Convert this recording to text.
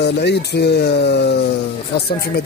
العيد خاصة في.